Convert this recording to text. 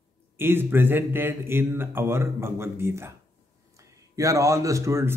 is presented in our Bhagavad Gita. You are all the students.